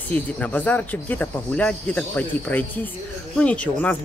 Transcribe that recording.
Съездить на базарчик, где-то погулять, где-то пойти пройтись. Ну ничего, у нас.